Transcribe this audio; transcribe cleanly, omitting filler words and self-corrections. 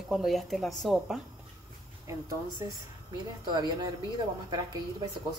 Cuando ya esté la sopa, entonces, mire, todavía no ha hervido, vamos a esperar que hierva y se cocine.